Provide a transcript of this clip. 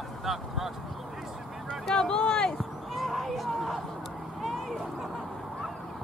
Go, boys!